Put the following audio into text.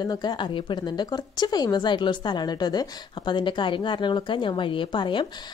എന്നൊക്കെ അറിയപ്പെടുന്നുണ്ട്. കുറച്ച് ഫേമസ് ആയിട്ടുള്ള ഒരു സ്ഥലമാണ് കേട്ടോ ഇത്. അപ്പോൾ അതിന്റെ കാര്യം കാരണങ്ങളൊക്കെ ഞാൻ വഴിയെ പറയാം.